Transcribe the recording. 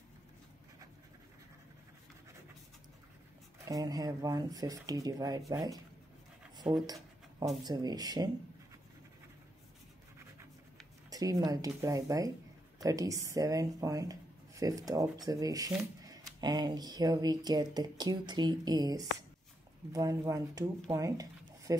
And have 150 divided by fourth observation, 3 multiplied by 37.5th observation, and here we get the Q3 is 112.5.